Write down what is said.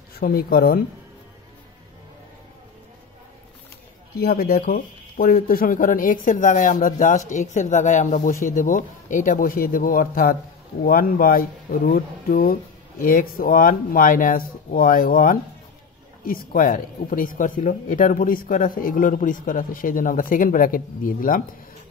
সমীকরণ কি হবে দেখো, পরিবৃত্ত সমীকরণ এক্স এর জায়গায় আমরা জাস্ট এক্স এর জায়গায় আমরা বসিয়ে দেব, এইটা বসিয়ে দেব, অর্থাৎ 1 by root 2 x one minus y one square, উপরে স্কোয়ার ছিল, এটার উপর স্কোয়ার আছে, এগুলোর উপর স্কোয়ার আছে, সেই জন্য আমরা সেকেন্ড ব্র্যাকেট দিয়ে দিলাম।